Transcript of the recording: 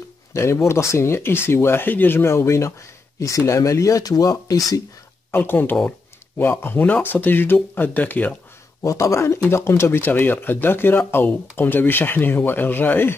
يعني بوردة صينية IC واحد يجمع بين IC العمليات و IC ال contrôle. وهنا ستجد الذاكرة، وطبعا إذا قمت بتغيير الذاكرة أو قمت بشحنه وإرجاعه.